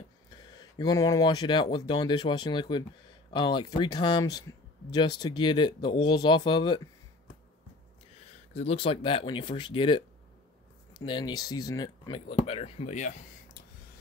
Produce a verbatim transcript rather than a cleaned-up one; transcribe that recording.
You're gonna wanna wash it out with Dawn dishwashing liquid, uh, like three times just to get it the oils off of it. 'Cause it looks like that when you first get it. And then you season it, make it look better. But yeah.